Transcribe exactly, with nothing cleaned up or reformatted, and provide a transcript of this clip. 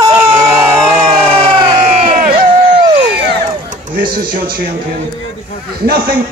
This is your champion. Nothing.